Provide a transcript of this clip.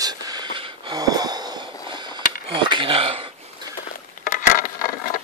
Oh, fucking hell.